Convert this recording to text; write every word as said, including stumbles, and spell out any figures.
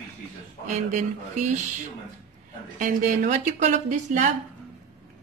And then fish. And then what you call of this, love?